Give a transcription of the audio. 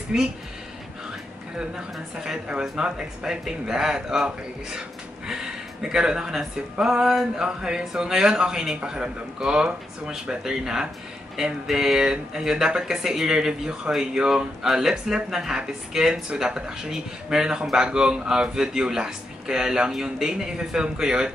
Week, okay, nagkaroon ako ng sakit. I was not expecting that. Okay, so nagkaroon ako ng sipon. Okay, so ngayon okay na yung pakiramdam ko. So much better na. And then, ayun, dapat kasi i-review ko yung Lip Slip ng Happy Skin. So, dapat actually, meron akong bagong video last week. Kaya lang, yung day na i-film ko yun,